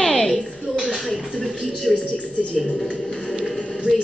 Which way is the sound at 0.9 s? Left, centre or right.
Centre.